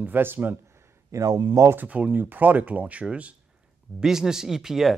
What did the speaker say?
Investment in our multiple new product launches, business EPS.